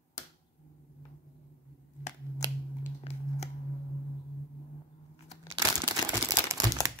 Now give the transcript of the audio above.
(no speech)